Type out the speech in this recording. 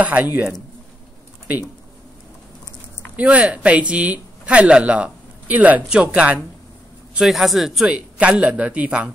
寒原病，因为北极太冷了，一冷就干，所以它是最干冷的地方。